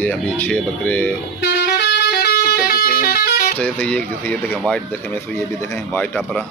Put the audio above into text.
ये अभी 6 बकरे उतर चुके हैं। जैसे ये देखें वाइट देखें, वैसे ये भी देखें वाइट अपरा।